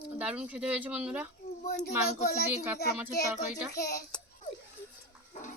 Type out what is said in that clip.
দারুণ খেতে হয়েছে বন্ধুরা, মানকচু দিয়ে কাতলা মাছের তরকারিটা।